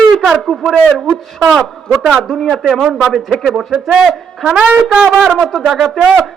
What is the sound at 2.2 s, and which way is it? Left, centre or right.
Speech, centre.